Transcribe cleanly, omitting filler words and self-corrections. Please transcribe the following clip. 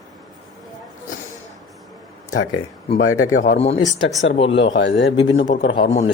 থাকে, বা এটাকে হরমোন স্ট্রাকচার বললেও হয়, যে বিভিন্ন প্রকার হরমোন।